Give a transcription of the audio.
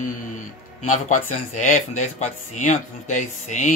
9400F, um 10400, um 10100.